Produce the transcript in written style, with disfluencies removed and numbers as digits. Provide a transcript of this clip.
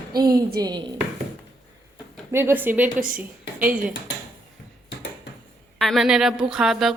এই যে বের করছি, বের করছি। এই যে আইমানের আব্বু খাওয়া দাওয়া।